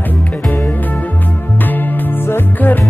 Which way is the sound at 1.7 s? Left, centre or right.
Left.